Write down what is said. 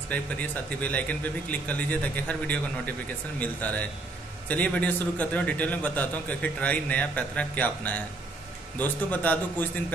Subscribe करिए, साथ ही bell icon पे भी क्लिक कर लीजिए ताकि हर वीडियो का नोटिफिकेशन मिलता रहे। चलिए वीडियो शुरू करते हैं, डिटेल में बताता हूँ कि आखिर ट्राई नया पैतरा क्या अपनाया है। दोस्तों बता दूं, कुछ दिन